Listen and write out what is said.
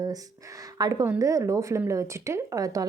அடுப்பை வந்து லோ ஃப்ளேமில் வச்சுட்டு.